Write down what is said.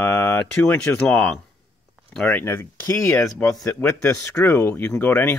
2 inches long. All right, now the key is, well, with this screw, you can go to any